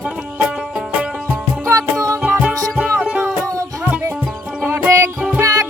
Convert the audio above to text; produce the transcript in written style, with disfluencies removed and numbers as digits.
কত মানুষ কত ভাবে করে ঘোরা।